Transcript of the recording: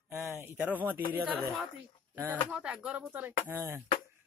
হ্যাঁ, ইতারও ফোঁয়াতি এরিয়া। ইতারও ফোঁয়াতি। হ্যাঁ। ইতারও ফোঁয়াতি এক ঘরর ভিতরে। হ্যাঁ।